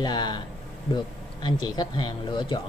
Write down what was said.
Là được anh chị khách hàng lựa chọn.